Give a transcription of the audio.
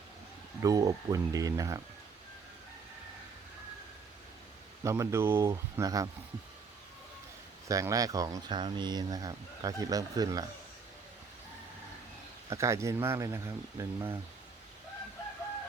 ดูอบอุ่นดีนะครับ เรามาดูนะครับ แสงแรกของเช้านี้นะครับพระอาทิตย์เริ่มขึ้นแล้ว อากาศเย็นมากเลยนะครับเย็นมาก